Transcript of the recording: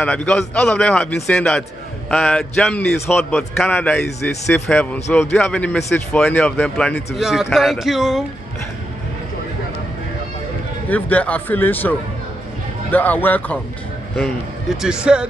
Because all of them have been saying that Germany is hot, but Canada is a safe haven. So do you have any message for any of them planning to visit Canada? Thank you. If they are feeling so, they are welcomed. It is said.